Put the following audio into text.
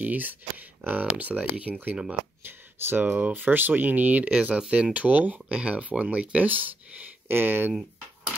Keys so that you can clean them up. So first what you need is a thin tool. I have one like this, and